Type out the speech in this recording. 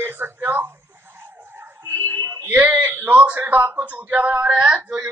देख सकते हो। ये लोग सिर्फ आपको चूतिया बना रहे हैं जो।